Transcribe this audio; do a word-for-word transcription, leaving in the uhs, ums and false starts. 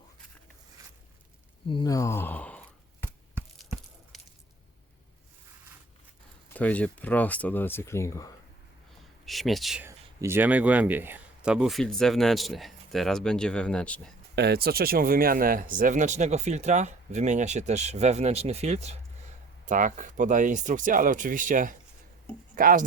No. To idzie prosto do recyklingu. Śmieć. Idziemy głębiej. To był filtr zewnętrzny. Teraz będzie wewnętrzny. E, Co trzecią wymianę zewnętrznego filtra wymienia się też wewnętrzny filtr. Tak podaje instrukcja, ale oczywiście każdy.